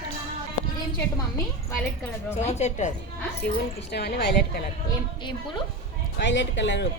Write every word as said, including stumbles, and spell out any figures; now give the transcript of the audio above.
ఇదేం చెట్టు mummy? Violet colour. సోమ చెట్టు అది. శివునికి ఇష్టమని వైలెట్ కలర్. ఏం ఏం పూలు? Violet colour.